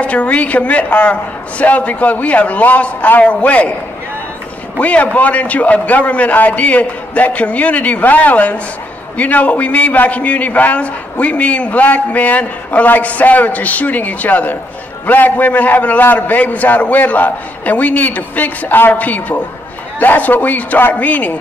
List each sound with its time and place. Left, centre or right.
0.0 s a man's voice: centre
4.7 s a man's voice: left